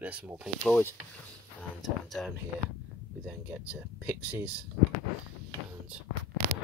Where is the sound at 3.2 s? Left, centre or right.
Centre.